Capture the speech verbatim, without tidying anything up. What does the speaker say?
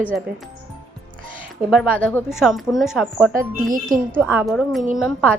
যাবে। এবার বাঁধাকপি সম্পূর্ণ সবকটা দিয়ে কিন্তু আবারও মিনিমাম পাঁচ।